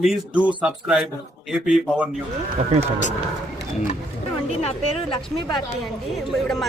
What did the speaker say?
Please do subscribe AP Power News. అండి, నా పేరు లక్ష్మీ భారతి అండి. ఇప్పుడు.